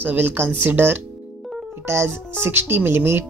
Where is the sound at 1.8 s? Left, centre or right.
Right.